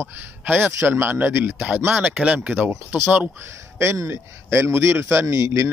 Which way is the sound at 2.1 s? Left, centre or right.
Centre.